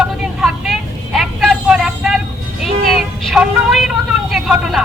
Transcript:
যতদিন থাকবে একটার পর একটার এই যে স্বর্ণময়ীর মতন যে ঘটনা।